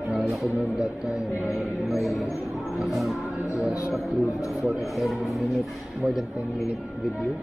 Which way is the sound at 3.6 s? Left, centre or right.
Centre.